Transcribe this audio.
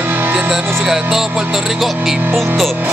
Tienda de música de todo Puerto Rico y punto.